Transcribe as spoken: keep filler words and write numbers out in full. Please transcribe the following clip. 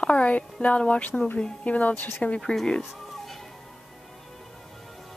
Alright, now to watch the movie, even though it's just gonna be previews.